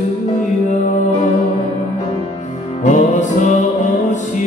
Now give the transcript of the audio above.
예수여 어서.